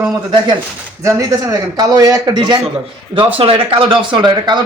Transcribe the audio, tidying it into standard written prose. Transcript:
মধ্যে দেখেন, যা নিতেছেন দেখেন, কালো এই একটা design, drop shoulder, এটা কালো ড্রপ শোল্ডার, এটা কালো।